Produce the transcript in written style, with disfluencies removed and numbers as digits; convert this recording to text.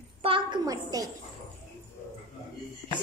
பாக்கு மட்டை.